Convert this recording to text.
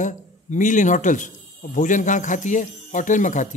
Meal in hotels, और भोजन कहाँ खाती है? होटल में खाती है।